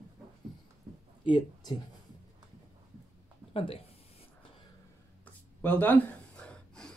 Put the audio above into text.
18, 20. Well done.